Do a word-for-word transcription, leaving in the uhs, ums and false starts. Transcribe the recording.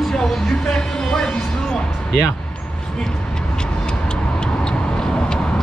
Yeah, will you pack them away, these little ones? Yeah. Sweet.